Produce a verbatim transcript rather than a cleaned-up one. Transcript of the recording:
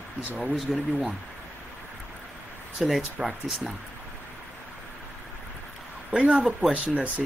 is always going to be one. So let's practice now. When you have a question that says